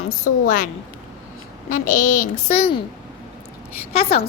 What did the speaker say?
ส่วน นั่นเอง ซึ่งถ้า 2